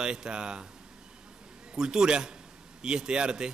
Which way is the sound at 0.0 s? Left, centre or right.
Centre.